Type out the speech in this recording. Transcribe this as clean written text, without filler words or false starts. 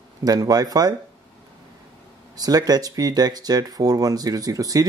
Then Wi-Fi. Select HP DeskJet 4100 series.